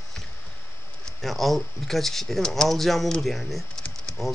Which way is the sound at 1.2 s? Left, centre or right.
Centre.